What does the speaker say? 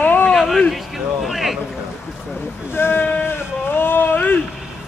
Czerwoni!